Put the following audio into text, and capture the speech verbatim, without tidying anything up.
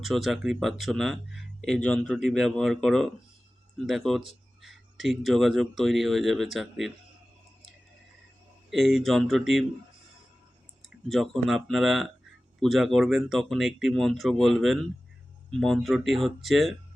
চাকরি পাচ্ছ না, এই যন্ত্রটি ব্যবহার করো, দেখো ঠিক যোগাযোগ তৈরি হয়ে যাবে চাকরির। এই যন্ত্রটি যখন আপনারা পূজা করবেন তখন একটি মন্ত্র বলবেন। মন্ত্রটি হচ্ছে।